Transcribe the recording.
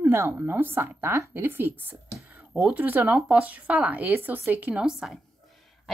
Não, não sai, tá? Ele fixa. Outros eu não posso te falar, esse eu sei que não sai.